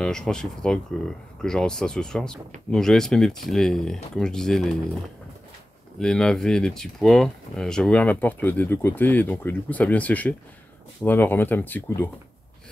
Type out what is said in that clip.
Je pense qu'il faudra que j'arrose ça ce soir. Donc j'avais semé comme je disais, les navets et les petits pois. J'avais ouvert la porte des deux côtés et donc du coup ça a bien séché. Faudra leur remettre un petit coup d'eau.